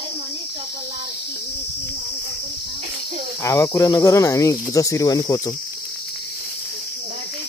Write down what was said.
हावा कुरा नगर न, हामी जसरी भए पनि खोज्छौँ।